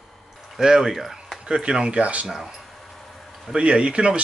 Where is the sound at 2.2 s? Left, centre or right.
Centre.